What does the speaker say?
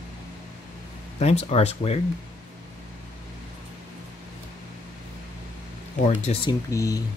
times r squared, or just simply